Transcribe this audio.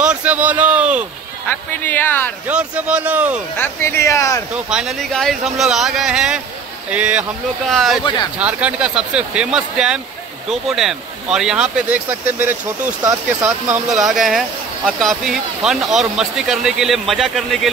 जोर से बोलो happy new year, जोर से बोलो happy new year. तो फाइनली गाइस हम लोग आ गए हैं, ये हम लोग का झारखंड का सबसे फेमस डैम डोबो डैम। और यहाँ पे देख सकते हैं मेरे छोटू उस्ताद के साथ में हम लोग आ गए हैं और काफ़ी ही फन और मस्ती करने के लिए, मज़ा करने के लिए।